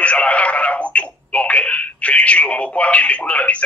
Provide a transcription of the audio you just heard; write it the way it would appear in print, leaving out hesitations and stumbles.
Ezalaka kaka na butu. Donc Félix Tshilombo po akende kuna na.